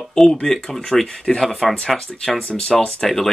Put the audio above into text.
Albeit Coventry did have a fantastic chance themselves to take the lead.